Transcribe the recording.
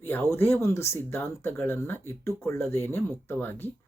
ಯಾವುದೇ ಒಂದು ಸಿದ್ಧಾಂತಗಳನ್ನು ಇಟ್ಟುಕೊಳ್ಳದೇನೆ ಮುಕ್ತವಾಗಿ.